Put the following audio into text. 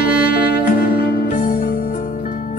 (no speech)